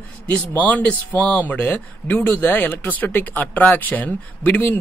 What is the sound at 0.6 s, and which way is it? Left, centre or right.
Speech, left.